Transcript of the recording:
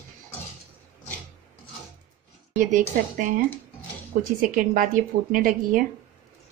ये देख सकते हैं कुछ ही सेकेंड बाद ये फूटने लगी है।